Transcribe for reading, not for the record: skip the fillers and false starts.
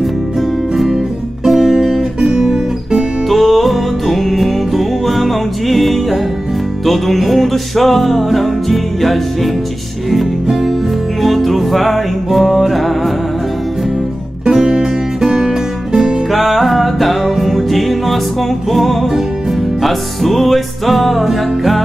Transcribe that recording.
Todo mundo ama um dia, todo mundo chora um dia, a gente chega, no outro vai embora. Cada um de nós compõe a sua história.